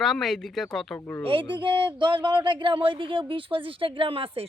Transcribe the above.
গ্রাম, এইদিকে কতগুলো? এইদিকে 10-12টা গ্রাম, ওইদিকে 20-25টা গ্রাম আছে।